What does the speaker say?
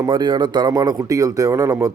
மாதிரியான தரமான குட்டிகள் தேவைன்னா நம்ம.